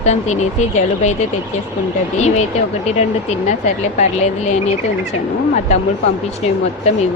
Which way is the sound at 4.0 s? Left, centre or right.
Left.